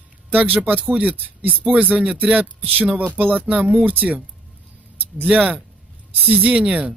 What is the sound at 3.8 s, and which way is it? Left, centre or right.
Speech, right.